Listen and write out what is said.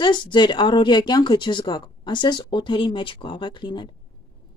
Ասես ձեր առօրյա կյանքը չզգաք, ասես օդերի մեջ կարող եք լինել։